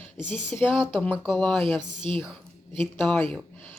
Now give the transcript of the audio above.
Зі святом Миколая всіх вітаю!